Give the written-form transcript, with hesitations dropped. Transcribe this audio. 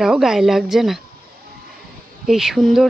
গায়ে লাগছে না। এই সুন্দর।